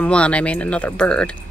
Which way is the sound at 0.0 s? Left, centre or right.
Centre.